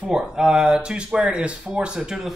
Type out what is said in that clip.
Fourth. 2 squared is 4, so 2 to the